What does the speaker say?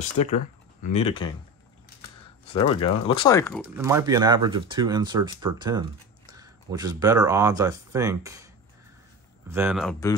Sticker, Nidoking. So there we go. It looks like it might be an average of 2 inserts per tin, which is better odds, I think, than a booster.